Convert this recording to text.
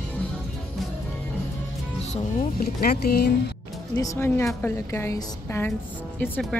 So, balik natin. This one nga pala guys, pants. It's a brand.